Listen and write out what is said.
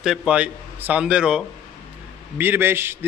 Stepway Sandero 1.5.